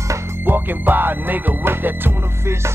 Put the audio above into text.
Walking by a nigga with that tuna fish.